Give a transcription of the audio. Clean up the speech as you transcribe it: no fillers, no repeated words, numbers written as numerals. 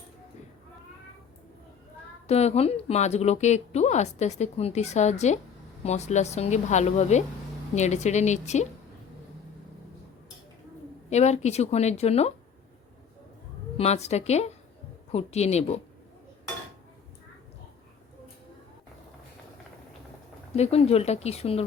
তো এখন মাছগুলোকে একটু আস্তে আস্তে খুন্তির সাহায্যে মশলার সঙ্গে ভালোভাবে নেড়ে চেড়ে নিচ্ছি। এবার কিছুক্ষণের জন্য মাছটাকে ফুটিয়ে নেব। দেখুন ঝোলটা কি সুন্দর।